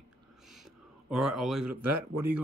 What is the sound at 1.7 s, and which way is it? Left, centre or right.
Speech, right.